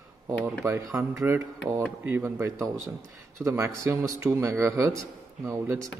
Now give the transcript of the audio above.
or by 100 or even by 1000. So the maximum is 2 megahertz. Now let's